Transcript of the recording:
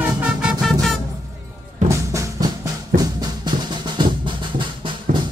(no speech)